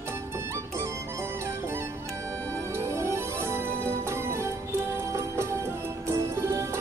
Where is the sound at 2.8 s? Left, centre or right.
Right.